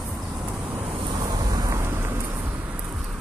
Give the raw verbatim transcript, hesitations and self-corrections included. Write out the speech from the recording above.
(no speech)